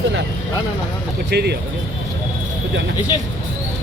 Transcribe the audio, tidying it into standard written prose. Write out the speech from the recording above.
కొంచెం.